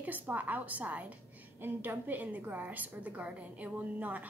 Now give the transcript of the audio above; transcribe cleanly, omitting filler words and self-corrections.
Take a spot outside and dump it in the grass or the garden. It will not